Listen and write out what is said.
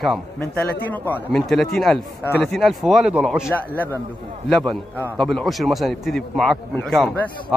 كام؟ من 30 وطالع. من 30,000. 30,000 والد ولا عشر؟ لا، لبن بيكون. لبن. طب العشر مثلا يبتدي معاك من كام؟ بس.